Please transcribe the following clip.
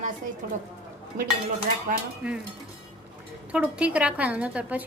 છે થોડોક મીડિયમ લોટ રાખવાનો. થોડુંક ઠીક રાખવાનું, નતર પછી.